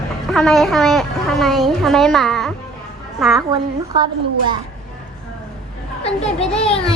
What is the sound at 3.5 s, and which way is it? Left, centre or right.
A woman's voice, centre.